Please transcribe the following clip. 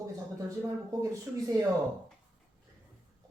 고개 자꾸 들지 말고 고개를 숙이세요.